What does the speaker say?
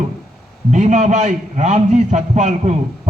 Bhimabai Ramji సత్పాల్కు.